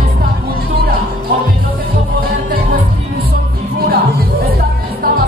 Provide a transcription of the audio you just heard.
Esta cultura, porque no tengo poder, tengo estilo y soy figura. Esta.